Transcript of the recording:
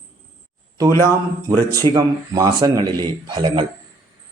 തുലാം, വൃശ്ചികം മാസങ്ങളിലെ ഫലങ്ങൾ.